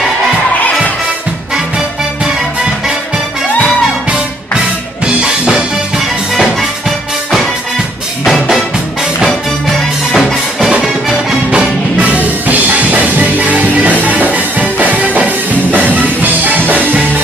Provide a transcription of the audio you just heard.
(no speech)